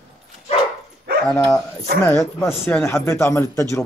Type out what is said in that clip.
أنا سمعت بس يعني حبيت اعمل التجربة.